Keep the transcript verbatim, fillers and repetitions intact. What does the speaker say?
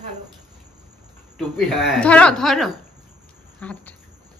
টুপি, হ্যাঁ। ধরো ধরো হাত।